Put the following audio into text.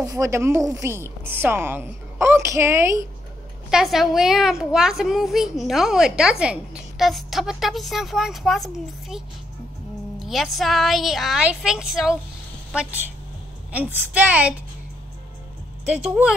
For the movie song. Okay. Does a lamp watch a movie? No, it doesn't. Does Teletubbies and Friends watch a movie? Yes, I think so. But instead, the door.